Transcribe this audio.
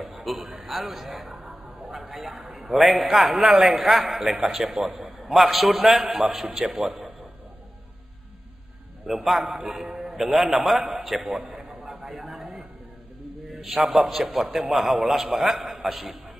Halus. Lengkahna lengkah, lengkah Cepot. Maksudna maksud Cepot. Lempang dengan nama Cepot. Sabab Cepot teh maha welas maha asih.